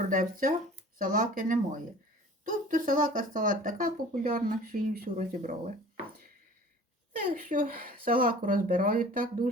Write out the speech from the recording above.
Продавця салаки немає. Тобто салака стала така популярна, що її всю розібрали. Та якщо салаку розбирають так дуже.